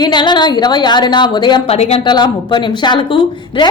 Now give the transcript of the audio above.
ఈ నెల 26న ఉదయం 10:30.